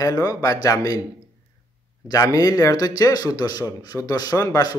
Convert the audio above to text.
হলো বা জামিল। জামিল এর অর্থ হচ্ছে সুদর্শন, সুদর্শন বা।